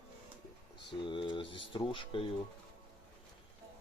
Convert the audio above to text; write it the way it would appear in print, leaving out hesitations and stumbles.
Зі стружкою.